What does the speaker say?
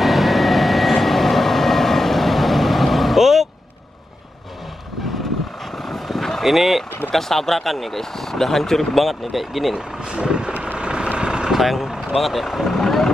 Oh. Ini bekas tabrakan nih guys, udah hancur banget nih kayak gini nih. Sayang banget ya.